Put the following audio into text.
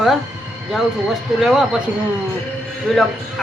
હવે જાઉં છું વસ્તુ લેવા, પછી હું વિલોગ.